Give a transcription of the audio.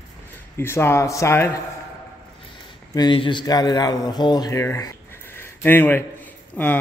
You saw outside, Vinny just got it out of the hole here. Anyway,